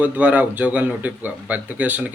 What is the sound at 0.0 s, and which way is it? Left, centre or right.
Speech, right.